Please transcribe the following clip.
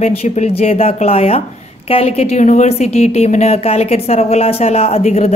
ചാമ്പ്യൻഷിപ്പിൽ ജേതാക്കളായ കാലിക്കറ്റ് യൂണിവേഴ്സിറ്റി ടീമിന് കാലിക്കറ്റ് സർവകലാശാല അധികൃതർ.